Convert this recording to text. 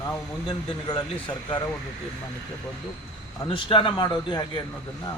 ನಾವು ಮುಂದಿನ ದಿನಗಳಲ್ಲಿ ಸರ್ಕಾರ ಒಂದು ತೀರ್ಮಾನಕ್ಕೆ ಬಂದು ಅನುಷ್ಠಾನ ಮಾಡೋದು ಹೇಗೆ ಅನ್ನೋದನ್ನು.